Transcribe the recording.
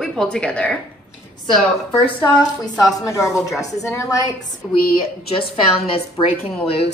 We pulled together. So first off, we saw some adorable dresses in her likes. We just found this Breaking Loose.